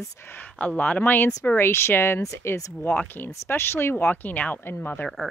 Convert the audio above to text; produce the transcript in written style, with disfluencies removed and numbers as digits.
A lot of my inspirations is walking, especially walking out in Mother Earth.